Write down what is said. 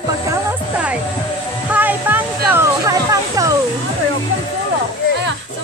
Bacala style. Hi Bangko, hi Bangko. 哎呀。